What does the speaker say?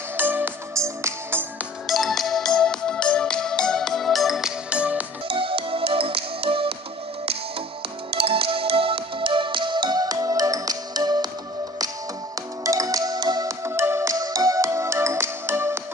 (no speech)